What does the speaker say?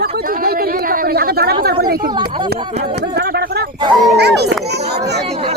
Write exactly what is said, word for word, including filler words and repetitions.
আগে দাঁড়াবো, তারপরে। দাঁড়া দাঁড়া।